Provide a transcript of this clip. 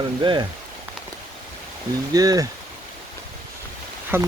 하는데 이게 한